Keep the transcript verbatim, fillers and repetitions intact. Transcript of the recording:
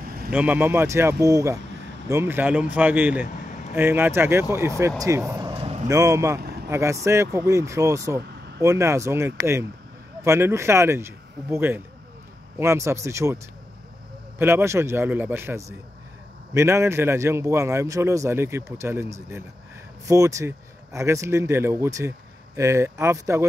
Noma mamathi yabuka lo mdlalo omfakile engathi akekho effective noma akasekho kwinhloso onazo ngeqembu, fanele uhlale nje ubukele, ungamsubstitute. Phela basho njalo labahlaziyi. Mina ngendlela nje engibuka ngayo, uMsholozi alikho iphutha lenzile la, futhi ake silindele ukuthi eh after.